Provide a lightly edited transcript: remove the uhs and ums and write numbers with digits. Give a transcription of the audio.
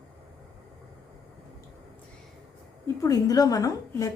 ఇప్పుడు ఇందులో మనం నెక్